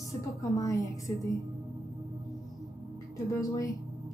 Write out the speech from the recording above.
Tu sais pas comment y accéder. Tu as besoin.